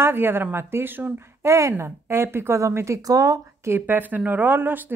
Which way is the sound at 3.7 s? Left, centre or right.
Right.